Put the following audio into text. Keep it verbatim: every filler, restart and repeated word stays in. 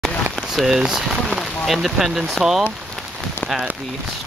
This is Independence Hall at the